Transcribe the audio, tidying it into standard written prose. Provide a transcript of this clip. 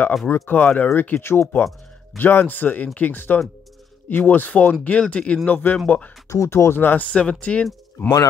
Of Ricardo Ricky Trooper Johnson in Kingston. He was found guilty in November 2017. Man.